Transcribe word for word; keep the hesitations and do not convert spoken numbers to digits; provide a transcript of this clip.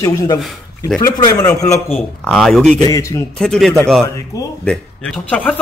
오신다고 네. flat primer랑 발랐고. 아, 여기 이게 네, 지금 테두리에다가 있고 네. 접착 활성.